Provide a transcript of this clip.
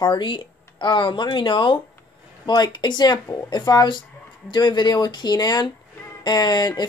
Party, let me know. Like, example, if I was doing a video with Keenan, and if